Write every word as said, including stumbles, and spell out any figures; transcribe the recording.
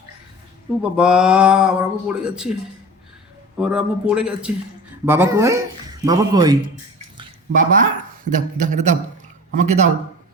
ও বাবা, আমার আম্মু পড়ে গেছে, আমার আম্মু পড়ে গেছে। বাবা কই? বাবা কই? বাবা দাও, দাও, এটা দাও, আমাকে দাও।